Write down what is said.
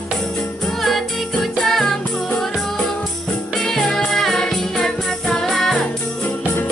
Hatiku cemburu bila ingat masa lalumu.